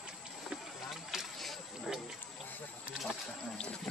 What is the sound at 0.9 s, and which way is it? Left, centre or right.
Boat, centre.